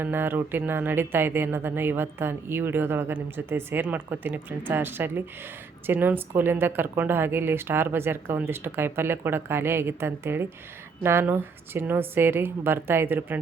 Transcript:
ನನ್ನ ರೂಟೀನ ನಡೀತಾ ಇದೆ ಅನ್ನೋದನ್ನು ಇವತ್ತು ಈ ವಿಡಿಯೋದೊಳಗೆ ನಿಮ್ಮ ಜೊತೆ ಶೇರ್ ಮಾಡ್ಕೋತೀನಿ ಫ್ರೆಂಡ್ಸ್. ಅಷ್ಟರಲ್ಲಿ ಚಿನ್ನೂನ್ ಸ್ಕೂಲಿಂದ ಕರ್ಕೊಂಡು ಹಾಗೆ ಇಲ್ಲಿ ಸ್ಟಾರ್ ಬಜಾರ್ಗೆ ಒಂದಿಷ್ಟು ಕಾಯಿಪಲ್ಯ ಕೂಡ ಖಾಲಿ ಆಗಿತ್ತು ಅಂತೇಳಿ ನಾನು ಚಿನ್ನು ಸೇರಿ ಬರ್ತಾಯಿದ್ರು ಫ್ರೆಂಡ್ಸ್.